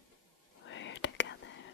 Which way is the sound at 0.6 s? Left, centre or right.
Left.